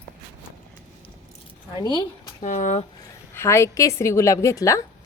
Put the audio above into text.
आणि हा एक केसरी गुलाब घेतला.